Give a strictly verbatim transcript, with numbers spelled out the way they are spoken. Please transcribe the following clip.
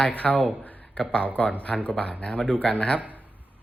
เข้ากระเป๋าก่อนพันกว่าบาทนะ มาดูกันนะครับ